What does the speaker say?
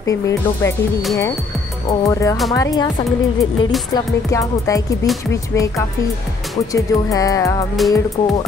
पे मेड लोग बैठी हुई हैं। और हमारे यहाँ संगनी लेडीज़ क्लब में क्या होता है कि बीच बीच में काफ़ी कुछ जो है मेड को।